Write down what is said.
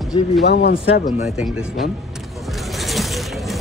GB117, I think this one.